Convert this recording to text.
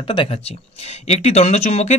দেখাচ্ছি। একটি দণ্ডচুম্বকের